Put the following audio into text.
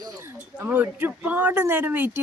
നമ്മൾ ഒരുപാട് നേരം വെയിറ്റ്.